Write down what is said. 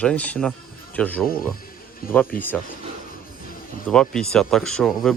Женщина тяжела. 2,50. 2,50. Так що ви.